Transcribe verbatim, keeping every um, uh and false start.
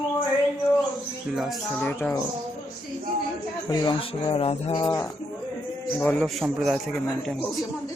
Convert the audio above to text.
লীলাস্থলী। এটাও হরিবংশ বা রাধা বল্লভ সম্প্রদায় থেকে মেনটেন হচ্ছে।